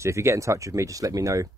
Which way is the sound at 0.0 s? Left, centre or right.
Right.